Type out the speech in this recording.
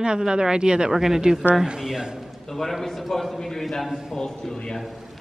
Has another idea that we're going to do for. So what are we supposed to be doing that Miss Poles, Julia?